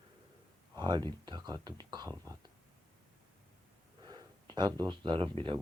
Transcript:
Halim takatım kalmadı. Can dostlarım bile.